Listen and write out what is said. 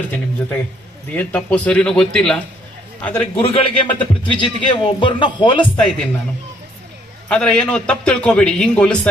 ನಿಮ್ಮ ಜೊತೆಗೆ. ಅದು ಏನು ತಪ್ಪು ಸರಿನೋ ಗೊತ್ತಿಲ್ಲ, ಆದರೆ ಗುರುಗಳಿಗೆ ಮತ್ತು ಪೃಥ್ವಿಜಿತ್ಗೆ ಒಬ್ಬರನ್ನ ಹೋಲಿಸ್ತಾ ಇದ್ದೀನಿ ನಾನು. ಆದ್ರೆ ಏನು ತಪ್ಪು ತಿಳ್ಕೊಬೇಡಿ, ಹಿಂಗೆ ಹೋಲಿಸ್ತಾ.